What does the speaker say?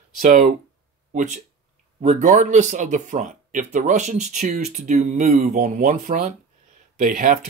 So, which, regardless of the front, if the Russians choose to do move on one front, they have to